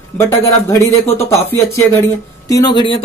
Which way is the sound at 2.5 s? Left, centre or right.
Centre.